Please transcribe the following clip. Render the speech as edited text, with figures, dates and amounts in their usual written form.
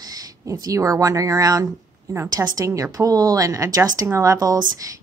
If you are wandering around, you know, testing your pool and adjusting the levels,